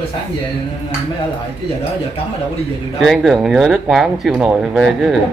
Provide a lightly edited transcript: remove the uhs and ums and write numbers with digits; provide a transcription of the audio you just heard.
Sáng về mới ở lại chứ giờ đó giờ cấm mà đâu có đi về được đâu. Chứ anh tưởng nhớ Đức quá không chịu nổi về chứ.